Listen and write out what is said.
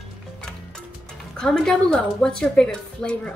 Comment down below what's your favorite flavor